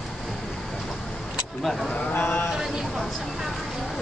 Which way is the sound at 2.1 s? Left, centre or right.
Left.